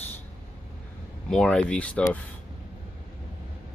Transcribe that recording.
More IV stuff.